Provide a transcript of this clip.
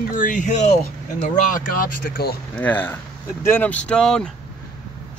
Hill and the rock obstacle. Yeah. The Denham Stone.